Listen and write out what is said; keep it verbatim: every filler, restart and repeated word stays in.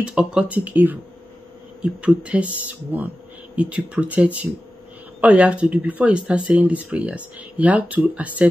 Occultic evil. It protects one. It will protect you. All you have to do before you start saying these prayers, you have to accept.